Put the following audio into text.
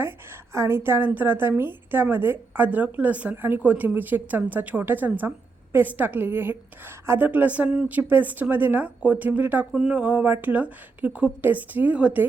आणि त्यानंतर आता मी त्यामध्ये अद्रक, लसूण आणि कोथिंबीरची एक चमचा, छोटा चमचा पेस्ट टाकलेली आहे. अद्रक लसूणची पेस्टमध्ये ना कोथिंबीर टाकून वाटलं की खूप टेस्टी होते.